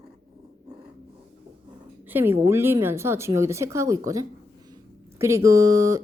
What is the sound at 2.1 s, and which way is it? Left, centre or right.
Speech, centre.